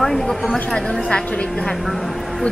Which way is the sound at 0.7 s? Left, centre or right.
Centre.